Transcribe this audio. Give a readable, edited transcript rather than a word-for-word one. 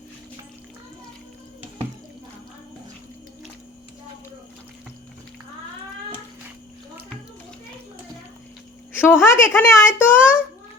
সোহাগ, এখানে আয় তো।